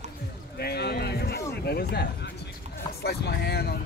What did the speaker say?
Damn. What was that? I sliced my hand on.